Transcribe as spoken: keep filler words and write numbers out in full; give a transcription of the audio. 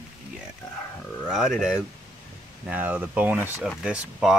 Yeah, rotted out. Now the bonus of this box.